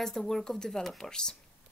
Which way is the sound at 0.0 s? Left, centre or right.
Centre.